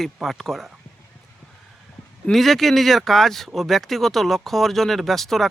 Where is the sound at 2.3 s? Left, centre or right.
Centre.